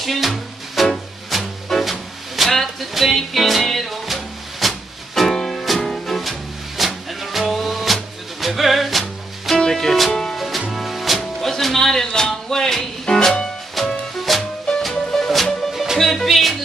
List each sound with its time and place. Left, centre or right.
0.0 s music: centre
2.3 s speech: centre
3.2 s music: centre
9.6 s music: centre
13.8 s music: centre
15.7 s music: centre